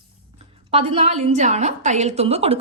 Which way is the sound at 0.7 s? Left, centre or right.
Centre.